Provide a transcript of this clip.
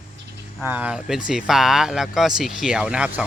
เป็นสีฟ้าแล้วก็สีเขียวนะครับ